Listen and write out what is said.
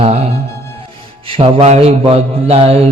সবাই বদলায়।